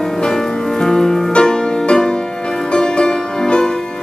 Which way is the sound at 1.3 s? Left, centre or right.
Left.